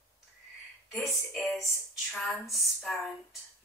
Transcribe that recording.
This is transparent.